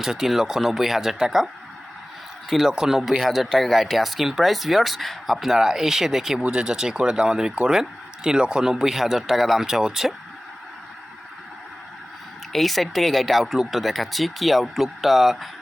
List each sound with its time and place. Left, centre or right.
0.0 s speech: centre
2.5 s speech: centre
3.2 s speech: centre
6.4 s speech: centre
12.5 s speech: centre